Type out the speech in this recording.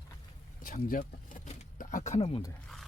장작 딱 하나면 돼.